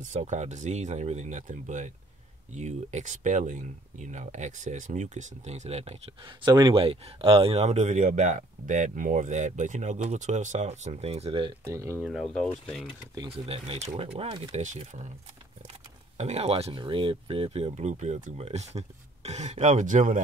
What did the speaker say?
So-called disease ain't really nothing but you expelling, you know, excess mucus and things of that nature. So anyway, you know, I'm gonna do a video about that, more of that. But, you know, Google 12 salts and things of that, and you know, those things, things of that nature. Where I get that shit from? I think I watching the red pill and blue pill too much. I'm a Gemini.